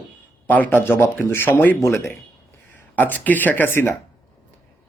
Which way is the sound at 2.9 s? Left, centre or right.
Left.